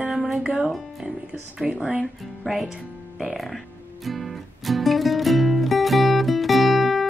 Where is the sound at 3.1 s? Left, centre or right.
Centre.